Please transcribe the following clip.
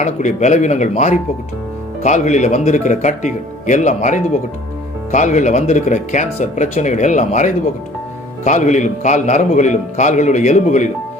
காணக்கூடிய பலவீனங்கள் மாறி போகட்டும். கால்களில் வந்திருக்கிற கட்டிகள் எல்லாம் மறைந்து போகட்டும். கால்களில் வந்திருக்கிற கேன்சர் பிரச்சனைகள் எல்லாம் மறைந்து போகட்டும். கால்களிலும் கால் நரம்புகளிலும் கால்களுடைய எலும்புகளிலும்.